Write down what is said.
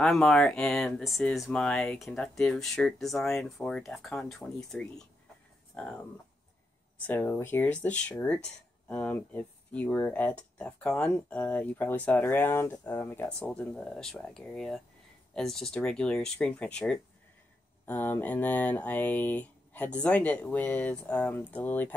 I'm Mar, and this is my conductive shirt design for DEF CON 23. So here's the shirt. If you were at DEF CON, you probably saw it around. It got sold in the swag area as just a regular screen print shirt. And then I had designed it with the lily.